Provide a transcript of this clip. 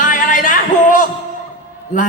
ลายอะไรนะภู ลาย